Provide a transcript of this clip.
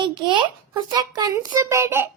ಹೊಸ ಕನಸು ಬೇಡ.